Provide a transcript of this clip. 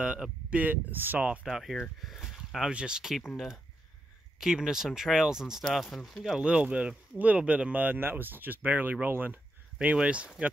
A bit soft out here. I was just keeping to some trails and stuff, and we got a little bit of mud, and that was just barely rolling. But anyways, got